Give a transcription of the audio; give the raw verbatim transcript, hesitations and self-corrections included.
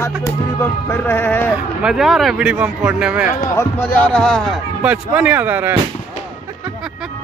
हाथ में बीड़ी बम फोड़ रहे हैं। मजा आ रहा है बीड़ी बम फोड़ने में, बहुत मजा आ रहा है, बचपन याद आ रहा है।